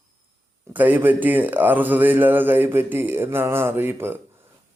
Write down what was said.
കൈപ്പറ്റി, അർഹതയില്ലാതെ കൈപ്പറ്റി എന്നാണ് അറിയിപ്പ്.